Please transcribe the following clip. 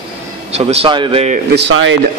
So this side